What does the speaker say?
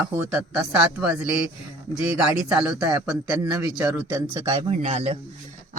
आहोत. आत्ता 7 वाजले. जे गाडी चालवत आहे आपण त्यांना विचारू त्यांचं काय म्हणणं आलं.